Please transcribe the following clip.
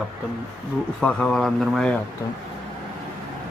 Yaptım. Bu ufak havalandırmaya yaptım.